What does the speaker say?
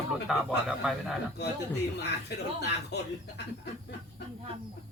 รถตาบอดแล้วไปไม่ได้แล้ว ก่อนจะตีหมาจะโดนตาคน มันทำ